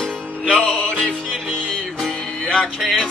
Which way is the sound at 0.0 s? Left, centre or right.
Centre.